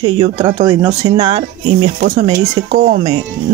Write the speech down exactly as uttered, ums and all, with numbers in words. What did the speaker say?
Yo trato de no cenar y mi esposo me dice come.